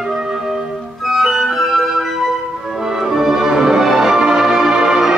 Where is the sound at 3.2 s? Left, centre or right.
Centre.